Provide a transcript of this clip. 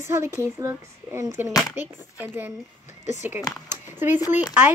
This is how the case looks, and it's gonna get fixed, and then the sticker. So basically, I